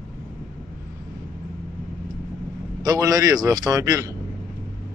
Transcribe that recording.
Довольно резвый автомобиль.